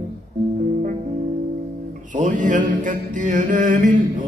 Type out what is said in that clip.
Soy el que tiene mil.